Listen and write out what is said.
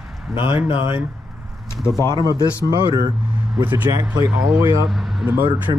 9.9. The bottom of this motor with the jack plate all the way up and the motor trim